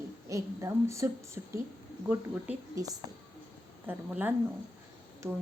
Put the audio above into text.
एकदम सुटसुटीत गुटगुटीत दिसते. तर मुलांनो.